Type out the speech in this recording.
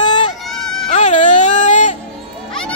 Allez.